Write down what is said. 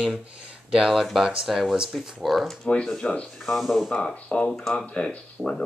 Dialog box that I was before. Voice adjust combo box all contexts 1.